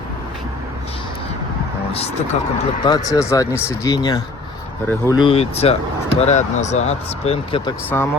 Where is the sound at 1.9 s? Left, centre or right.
Centre.